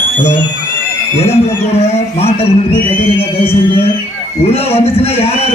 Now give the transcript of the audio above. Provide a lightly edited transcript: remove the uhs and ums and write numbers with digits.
Hello, இளம்புல கூட மாட்டை கொண்டு போய் கட்டிடுங்க தயவு செஞ்சு. உள்ள வந்துச்சுன்னா யாரா?